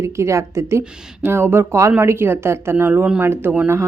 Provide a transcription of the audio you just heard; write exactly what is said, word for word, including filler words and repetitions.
ಕಿರಿಕಿರಿ ಆಗ್ತೈತಿ. ಒಬ್ಬರು ಕಾಲ್ ಮಾಡಿ ಕೇಳ್ತಾ ಇರ್ತಾರೆ, ನಾವು ಲೋನ್ ಮಾಡಿ ತೊಗೋಣ.